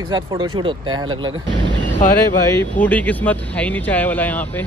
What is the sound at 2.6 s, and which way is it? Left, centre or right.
Speech, centre.